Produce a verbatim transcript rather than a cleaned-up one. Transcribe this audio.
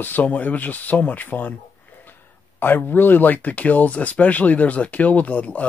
So much. It was just so much fun. I really liked the kills, especially there's a kill with a,